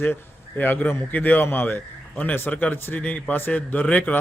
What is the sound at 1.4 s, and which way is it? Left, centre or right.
Speech, left.